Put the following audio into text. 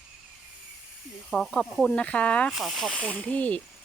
ขอขอบคุณนะคะ ขอขอบคุณที่